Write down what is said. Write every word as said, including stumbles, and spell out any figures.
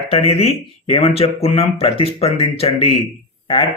అనేది ఏమని చెప్పుకున్నాం? ప్రతిస్పందించండి. యాక్ట్.